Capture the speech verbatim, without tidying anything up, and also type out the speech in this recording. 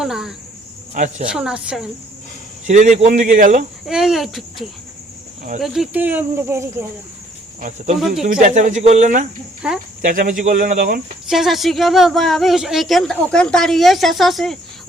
না। আচ্ছা। শোনাচ্ছেন। ছিঁড়ে নিয়ে কোন দিকে গেল? এই এই দিকটি। আচ্ছা। এই দিক দিয়ে এমনি বেরিয়ে গেল। আচ্ছা, তখন তুমি- তুমি চেঁচামেচি করলে না? হ্যাঁ। চেঁচামেচি করলে না তখন? চেঁচাচি আমি এইখান ওখান দাঁড়িয়ে চেঁচাচি।